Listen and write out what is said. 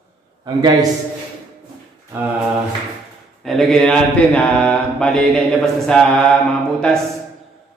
Ang guys, nailagay na natin, bali nailabas na sa mga butas.